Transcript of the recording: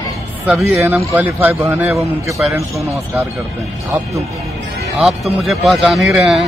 सभी ANM qualify बहनें एवं उनके पेरेंट्स को नमस्कार करते हैं। आप तो मुझे पहचान ही रहे हैं।